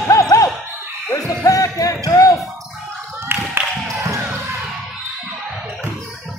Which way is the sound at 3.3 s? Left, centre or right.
Right.